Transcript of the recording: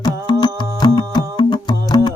નામ મારા.